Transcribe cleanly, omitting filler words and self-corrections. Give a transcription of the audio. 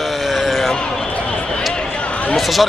المستشار.